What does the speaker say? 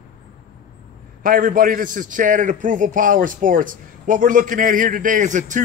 Hi everybody, this is Chad at Approval Powersports. What we're looking at here today is a